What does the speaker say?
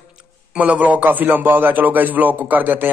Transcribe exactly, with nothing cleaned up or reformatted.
मतलब व्लॉग काफी लंबा हो गया। चलो गाइस व्लॉग को कर देते हैं।